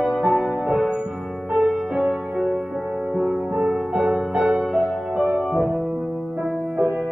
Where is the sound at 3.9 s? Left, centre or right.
Right.